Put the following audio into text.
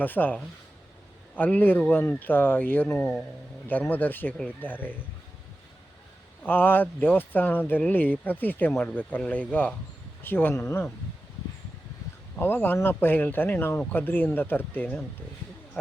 ಕೆಲಸ ಅಲ್ಲಿರುವಂಥ ಏನು ಧರ್ಮದರ್ಶಿಗಳಿದ್ದಾರೆ, ಆ ದೇವಸ್ಥಾನದಲ್ಲಿ ಪ್ರತಿಷ್ಠೆ ಮಾಡಬೇಕಲ್ಲ ಈಗ ಶಿವನನ್ನು. ಆವಾಗ ಅಣ್ಣಪ್ಪ ಹೇಳ್ತಾನೆ, ನಾನು ಕದ್ರಿಯಿಂದ ತರ್ತೇನೆ ಅಂತೇಳಿ.